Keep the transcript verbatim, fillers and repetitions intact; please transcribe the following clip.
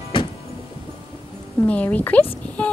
Merry Christmas!